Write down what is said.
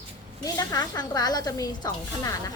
นี่นะคะทางร้านเราจะมี 2 ขนาดนะคะ